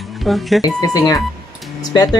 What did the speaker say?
Okay. Kasi nga, it's better.